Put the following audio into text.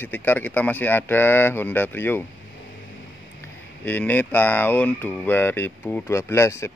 Citycar kita masih ada Honda Brio. Ini tahun 2012.